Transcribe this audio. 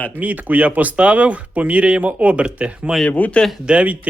Мітку я поставив, поміряємо оберти. Має бути 9.